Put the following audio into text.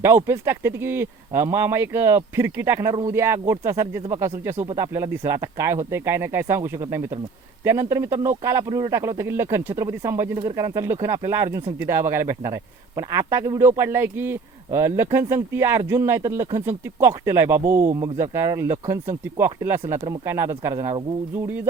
डावपेच टाकतात की मामा एक फिरकी टाकणार उद्या गोटचा सर्जेच बकासूरच्या सोबत आपल्याला दिसेल. आता काय होतंय काय नाही काय सांगू शकत नाही मित्रांनो. त्यानंतर मित्रांनो, काल आपण व्हिडिओ टाकला होता की लखन, छत्रपती संभाजीनगरकरांचा लखन आपल्याला अर्जुन संगती बघायला भेटणार आहे. पण आता व्हिडिओ पडलाय की लखन संगती अर्जुन नाही तर लखन संगती कॉकटेल आहे बाबो. मग जर का लखन संगती कॉकटेल असेल ना तर मग काय नादच करायचं नाही, जोडी.